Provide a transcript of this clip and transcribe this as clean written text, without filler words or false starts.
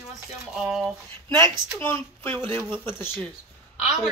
She wants to do them all. Next one we will do with the shoes. I